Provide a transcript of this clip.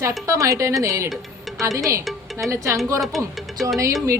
ശക്തമായിട്ട് തന്നെ നേരിടും. അതിനെ നല്ല ചങ്കുറപ്പും ചുണയും.